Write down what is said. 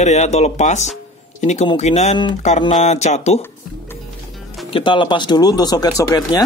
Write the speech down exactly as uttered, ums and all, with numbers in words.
Ya, atau lepas. Ini kemungkinan karena jatuh. Kita lepas dulu untuk soket-soketnya.